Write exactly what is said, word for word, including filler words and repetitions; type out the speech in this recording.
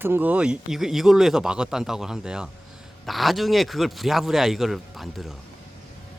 같은 거 이, 이거- 이걸로 해서 막았단다고 하는데요. 나중에 그걸 부랴부랴 이거를 만들어.